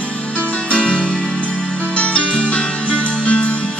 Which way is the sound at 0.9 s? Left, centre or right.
Centre.